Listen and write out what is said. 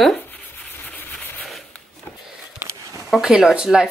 Okay, Leute, live.